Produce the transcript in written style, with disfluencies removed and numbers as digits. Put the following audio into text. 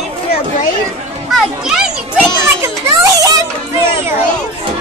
You're brave. Again, you're taking like a million videos.